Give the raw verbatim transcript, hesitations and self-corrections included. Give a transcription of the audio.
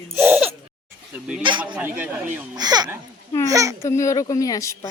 তো ভিডিও আমার খালি গায়ে থাকলেই মনে হয় না। হুম, তুমি ওরকমই আসবা।